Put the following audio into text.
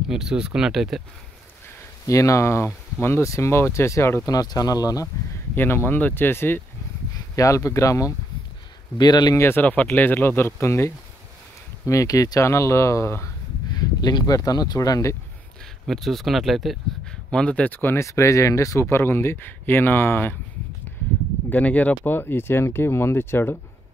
మీరు చూసుకున్నట్టయితే ఈయన మందు సింబా వచ్చేసి అడుగుతున్నారు ఛానల్లోన. ఈయన మందు వచ్చేసి యాల్పి గ్రామం బీరలింగేశ్వర ఫర్టిలైజర్లో దొరుకుతుంది. మీకు ఈ ఛానల్లో లింక్ పెడతాను, చూడండి. మీరు చూసుకున్నట్లయితే మందు తెచ్చుకొని స్ప్రే చేయండి, సూపర్గా ఉంది. ఈయన గనిగేరప్ప ఈ చేనుకి మందు ఇచ్చాడు.